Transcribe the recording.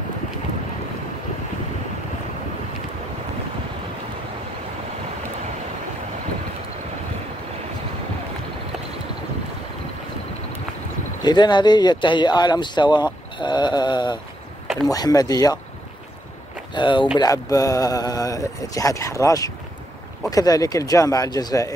إذن هذه هي التهيئة على مستوى المحمدية وملعب اتحاد الحراش، وكذلك الجامع الجزائري.